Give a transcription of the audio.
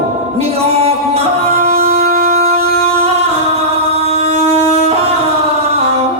นี่ออกมา